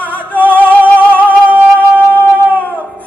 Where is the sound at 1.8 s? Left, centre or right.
Right.